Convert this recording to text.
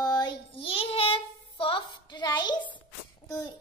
ये है soft rice. तो।